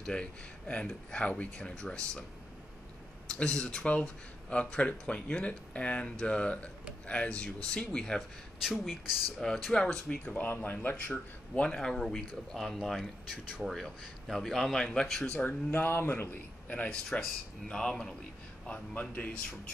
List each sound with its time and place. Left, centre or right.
0.0 s speech: centre
3.3 s speech: centre
8.6 s speech: centre
9.4 s speech: centre
10.1 s speech: left
11.5 s speech: centre
14.3 s speech: centre
15.3 s speech: left; by 18.1 s centre
18.7 s speech: left